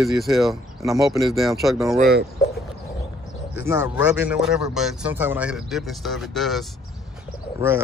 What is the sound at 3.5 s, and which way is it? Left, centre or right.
Speech, centre.